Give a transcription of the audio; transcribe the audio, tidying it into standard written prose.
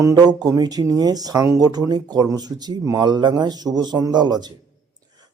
মণ্ডল committee নিয়ে সাংগঠনিক কর্মসূচি মালডাঙায় শুভ সন্ধ্যা লজে।